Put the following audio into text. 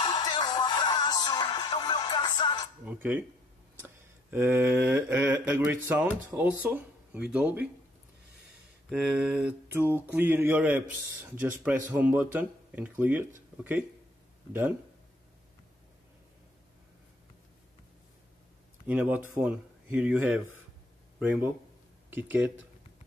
Okay. A great sound also with Dolby. To clear your apps, just press home button and clear it. Okay, done. In about phone, here you have Rainbow, KitKat.